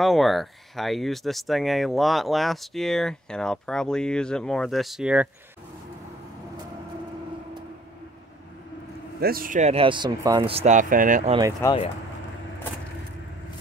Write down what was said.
Mower. I used this thing a lot last year, and I'll probably use it more this year. This shed has some fun stuff in it, let me tell you.